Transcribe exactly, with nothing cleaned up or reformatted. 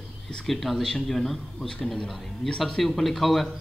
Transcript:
इसके ट्रांजिशन जो है ना उसके नज़र आ रहे हैं। ये सबसे ऊपर लिखा हुआ है।